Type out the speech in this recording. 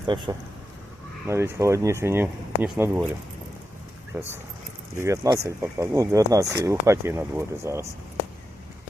Так що навіть холодніше, ніж на дворі. Щось 19 поки. Ну, 19 у хаті і на дворі зараз.